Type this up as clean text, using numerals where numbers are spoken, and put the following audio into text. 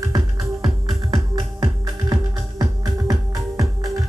(no speech)